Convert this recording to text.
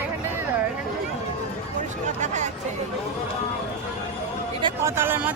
পরিষ্কার দেখা যাচ্ছে। এটা কতলার।